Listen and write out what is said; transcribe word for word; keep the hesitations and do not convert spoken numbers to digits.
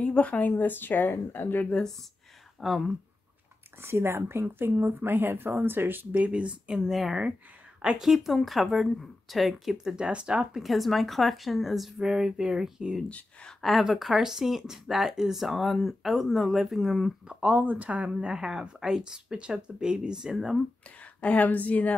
Behind this chair and under this, um, see that pink thing with my headphones? There's babies in there. I keep them covered to keep the dust off because my collection is very, very huge. I have a car seat that is on out in the living room all the time, and I have, I switch out the babies in them. I have Xena.